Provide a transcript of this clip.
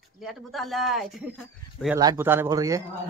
Light बुता light. तो ये लाइट बुताने बोल रही है।